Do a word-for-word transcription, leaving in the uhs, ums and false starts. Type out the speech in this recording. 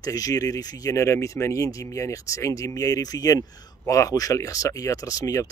تهجير ريفيا رامي ثمانين ديمية يعني تسعين ديمية ريفيا وغاحوش الإحصائيات رسمية.